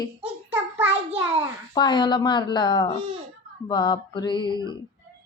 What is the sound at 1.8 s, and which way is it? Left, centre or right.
A woman's voice, centre.